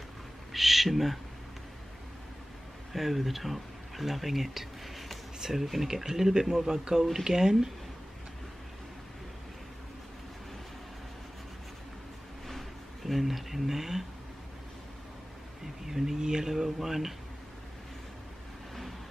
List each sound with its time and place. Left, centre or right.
0.5 s owl: centre
2.9 s speech: centre; by 7.5 s right
13.0 s speech: centre
15.6 s a sound: centre
16.2 s speech: right